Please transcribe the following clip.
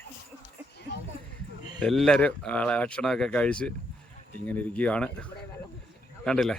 എല്ലാവരും ഭക്ഷണമൊക്കെ കഴിച്ച് ഇങ്ങനെ ഇരിക്കുകയാണ്. കണ്ടില്ലേ?